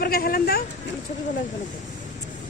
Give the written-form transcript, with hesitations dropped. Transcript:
হেলান দাও, ছবি ভালো আসবে না তো।